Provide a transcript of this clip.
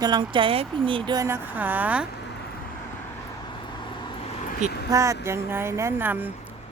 กำลังใจให้พี่นีด้วยนะคะ ผิดพลาดยังไงแนะนำ